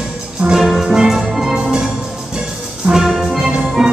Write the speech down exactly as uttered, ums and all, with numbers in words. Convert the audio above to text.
(no speech)